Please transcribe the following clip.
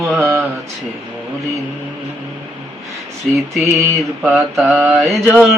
আছে মলিন স্মৃতির পাতায়।